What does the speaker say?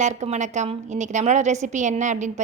எல்லாருக்கும் வணக்கம். இன்றைக்கி நம்மளோட ரெசிபி என்ன அப்படின்னு.